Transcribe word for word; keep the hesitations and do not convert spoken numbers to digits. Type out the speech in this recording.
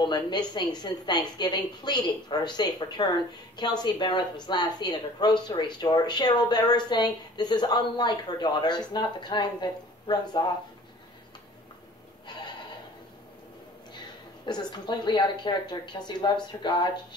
Woman missing since Thanksgiving, pleading for her safe return. Kelsey Berreth was last seen at a grocery store. Cheryl Berreth saying this is unlike her daughter. She's not the kind that runs off. This is completely out of character. Kelsey loves her God.